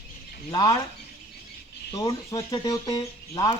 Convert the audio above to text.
लाळ तोंड स्वच्छ ठेवते. लाळ.